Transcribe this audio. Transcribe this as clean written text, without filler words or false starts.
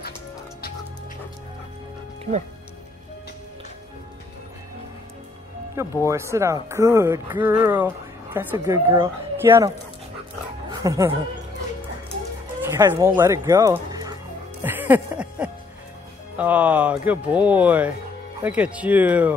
Come here. Good boy, sit down. Good girl. That's a good girl. Keanu. You guys won't let it go. Oh, good boy. Look at you.